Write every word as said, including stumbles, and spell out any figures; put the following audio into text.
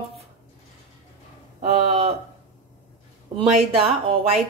uh, maida or white.